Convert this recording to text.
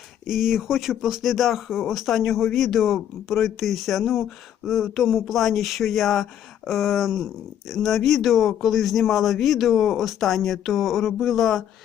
І хочу по слідах останнього відео пройтися. Ну, в тому плані, що я на відео, коли знімала відео останнє, то робила.